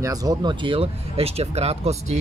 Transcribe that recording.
Zhodnotil ešte v krátkosti.